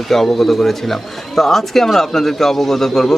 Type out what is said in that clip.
অবগত করেছিলাম। তো আজকে আমরা আপনাদেরকে অবগত করব।